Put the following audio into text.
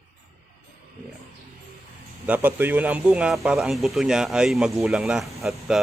Yan. Dapat tuyo na ang bunga para ang buto niya ay magulang na at